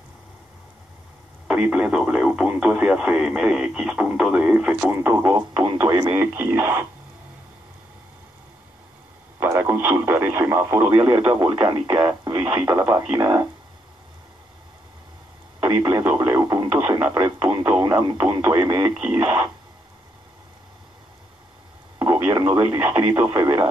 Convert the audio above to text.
www.sacmx.df.gob.mx. Para consultar el semáforo de alerta volcánica, visita la página www.cenapred.unam.mx. Gobierno del Distrito Federal.